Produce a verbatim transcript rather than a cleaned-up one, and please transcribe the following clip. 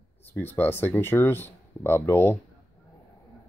Sweet Spot Signatures, Bob Dole.